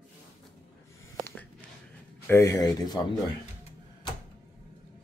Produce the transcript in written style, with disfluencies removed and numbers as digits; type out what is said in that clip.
Ê hề tiểu phẩm rồi.